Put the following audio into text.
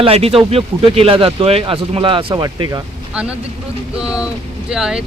लाईटीचा उपयोग कुठं केला जातोय असं तुम्हाला असं वाटतंय का? अनधिकृत जे आहेत.